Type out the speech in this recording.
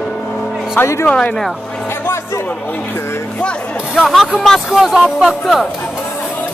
How you doing right now? Doing okay. Yo, how come my score's all fucked up?